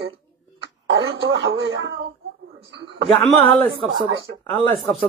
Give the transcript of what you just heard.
Arrintu waxa weeyaan Gacmaha hala isqabsado, hala isqabsado.